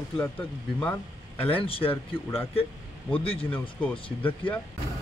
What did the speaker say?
राउरकेला तक विमान alliance air की उड़ा के मोदी जी ने उसको सिद्ध किया।